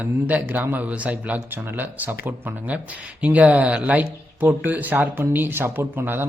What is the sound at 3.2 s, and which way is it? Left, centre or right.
Speech, right.